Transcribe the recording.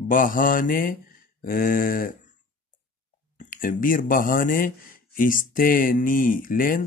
Bahane istenilen.